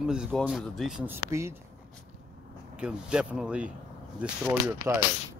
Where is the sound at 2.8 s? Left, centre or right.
Centre.